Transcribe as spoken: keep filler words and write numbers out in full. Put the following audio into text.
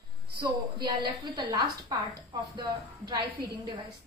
So we are left with the last part of the dry feeding device.